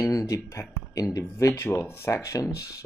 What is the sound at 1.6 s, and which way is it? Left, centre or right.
Speech, left.